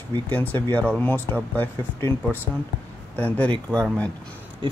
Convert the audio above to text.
We can say we are almost up by 15% than the requirement.